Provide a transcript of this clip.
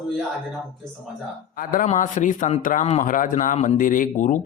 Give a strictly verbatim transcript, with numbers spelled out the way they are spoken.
જોઈએ આજના મુખ્ય સમાચાર. પાદરામાં શ્રી સંતરામ મહારાજના મંદિરે ગુરુ.